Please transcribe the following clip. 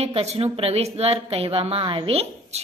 કચ્છનું પ્રવેશદ્વાર કહેવામાં આવે છે.